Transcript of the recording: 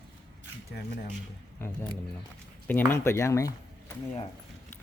แจไม่ได้เอามาด้วย ใช่เลยเนาะเป็นไงบ้างเปิดยากไหม ไม่ยาก